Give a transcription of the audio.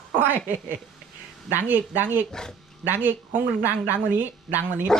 โอ้ย ดังอีก ดังอีก ดังอีกห้องดังดังกว่านี้ ดังกว่านี้